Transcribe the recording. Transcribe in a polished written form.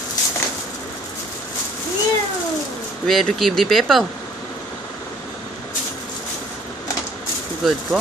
Where to keep the paper? Good boy.